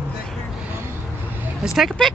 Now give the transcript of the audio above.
Let's take a picture.